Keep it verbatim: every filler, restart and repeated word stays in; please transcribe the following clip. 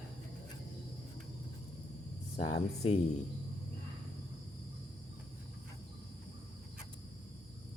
สามสี่